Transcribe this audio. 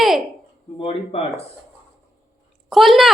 Body parts. खोल ना.